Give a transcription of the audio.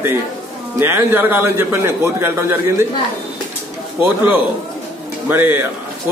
న్యాయం జరగాలని చెప్పి నేను కోర్టుకు వెళ్ళడం జరిగింది. కోర్టులో మరి.